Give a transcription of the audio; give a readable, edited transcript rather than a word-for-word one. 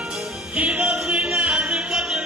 Give us sweet what.